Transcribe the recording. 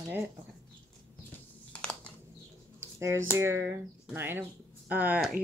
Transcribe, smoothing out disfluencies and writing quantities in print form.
It? Okay. There's your nine of